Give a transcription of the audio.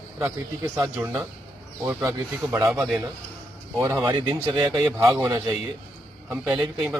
प्रकृति के साथ जुड़ना और प्रकृति को बढ़ावा देना और हमारी दिनचर्या का ये भाग होना चाहिए। हम पहले भी कई बार।